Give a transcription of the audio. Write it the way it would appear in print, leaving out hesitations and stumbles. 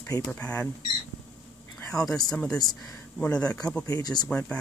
Paper pad, how this, some of this, one of the couple pages went back.